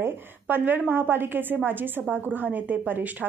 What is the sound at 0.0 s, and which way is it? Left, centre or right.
A woman's voice, right.